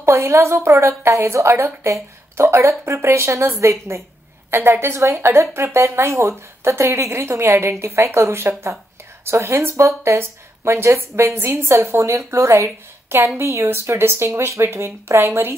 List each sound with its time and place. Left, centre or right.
0.0 s speech: right